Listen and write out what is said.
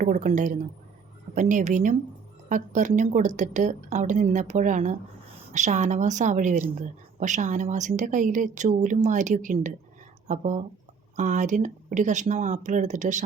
കൊടുക്കണ്ടായിരുന്നു. അപ്പം നെവിനും അക്ബറിനും കൊടുത്തിട്ട് അവിടെ നിന്നപ്പോഴാണ് ഷാനവാസ് ആ വഴി വരുന്നത്. അപ്പോൾ ഷാനവാസിന്റെ കയ്യിൽ ചൂലും വാരിയൊക്കെ ഉണ്ട്. അപ്പോൾ ആര്യൻ ഒരു കഷ്ണം ആപ്പിൾ എടുത്തിട്ട്.